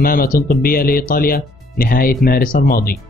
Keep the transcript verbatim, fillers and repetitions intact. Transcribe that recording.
كمامة طبية لإيطاليا نهاية مارس الماضي.